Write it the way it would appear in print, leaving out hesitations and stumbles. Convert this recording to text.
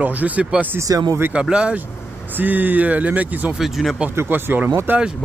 Alors je sais pas si c'est un mauvais câblage, si les mecs ils ont fait du n'importe quoi sur le montage.